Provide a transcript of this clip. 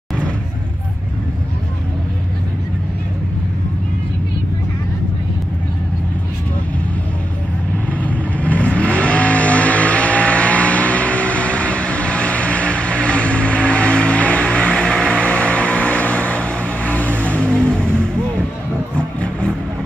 (no speech)